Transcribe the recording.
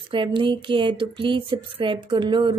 Subscribe नहीं किया है तो प्लीज़ सब्सक्राइब कर लो। और।